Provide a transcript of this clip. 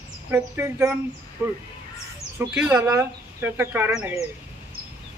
प्रत्येकजण सुखी झाला, त्याचं कारण हे.